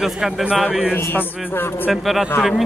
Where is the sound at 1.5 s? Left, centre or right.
Left.